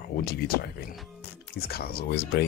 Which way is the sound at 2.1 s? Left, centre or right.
Left.